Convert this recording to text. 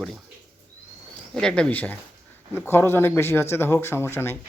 করি। এটা একটা বিষয়, কিন্তু খরচ অনেক বেশি হচ্ছে, তো হোক, সমস্যা নেই।